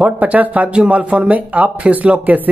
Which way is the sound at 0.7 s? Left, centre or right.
Right.